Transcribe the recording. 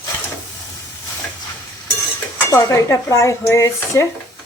তরকারিটা প্রায় হয়ে এসছে।